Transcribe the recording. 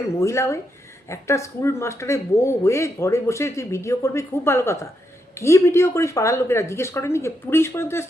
মহিলা হয়ে একটা স্কুল মাস্টারের বউ হয়ে ঘরে বসে তুই ভিডিও করবি, খুব ভালো কথা। কি ভিডিও করিস পাড়ার লোকেরা জিজ্ঞেস করেনি যে পুলিশ পর্যন্ত?